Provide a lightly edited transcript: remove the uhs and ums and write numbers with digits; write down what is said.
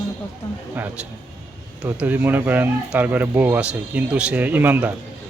মনে করতাম। আচ্ছা, তো যদি মনে করেন তার ঘরে বউ আছে কিন্তু সে ইমানদার।